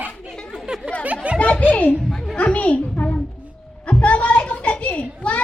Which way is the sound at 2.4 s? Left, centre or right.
Left.